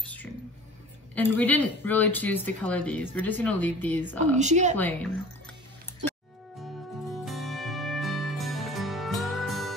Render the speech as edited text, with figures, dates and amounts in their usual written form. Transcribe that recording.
String. And we didn't really choose to color these. We're just gonna leave these plain.